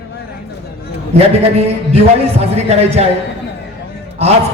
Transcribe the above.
या ठिकाणी दिवाळी साजरी करायची आहे. आज.